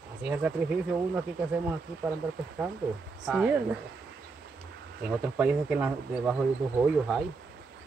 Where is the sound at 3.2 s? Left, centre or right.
Centre.